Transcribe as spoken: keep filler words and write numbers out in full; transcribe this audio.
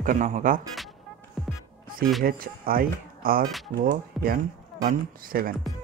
करना होगा C H I R O N one seven.